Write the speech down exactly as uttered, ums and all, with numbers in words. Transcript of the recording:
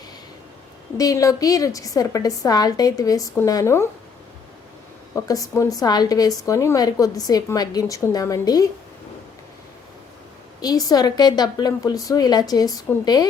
దీనిలోకి రుచికి సరిపడే సాల్ట్ అయితే వేసుకున్నాను. ఒక స్పూన్ సాల్ట్ వేసుకొని మరి కొద్దిసేపు మగ్గించుకుందామండి. ఈ సొరకాయ దప్పలం పులుసు ఇలా చేసుకుంటే.